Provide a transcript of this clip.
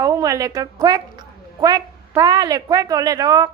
เอามาเลยก็แควกแควกผ้าเลยแควกเอาเลยออก